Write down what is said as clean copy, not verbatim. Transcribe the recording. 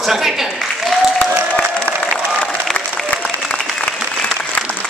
Second.